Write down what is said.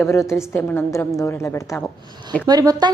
ఎవరో తెలిస్తే మనందరం నోరెళ్ళ పెడతాము. మరి మొత్తానికి.